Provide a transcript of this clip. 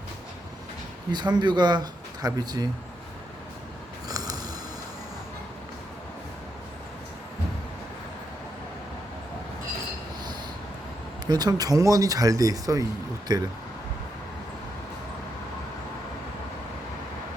이 산view가 답이지. 참 정원이 잘 돼 있어, 이 호텔은.